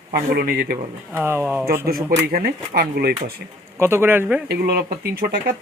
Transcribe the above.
পানগুলো নিয়ে যেতে পারবে। জর্দ সুপারি এখানে, পানগুলো এই পাশে। কত করে আসবে? এগুলো হলো আপনার 300 টাকা।